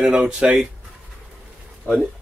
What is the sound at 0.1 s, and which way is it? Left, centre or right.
Speech, centre.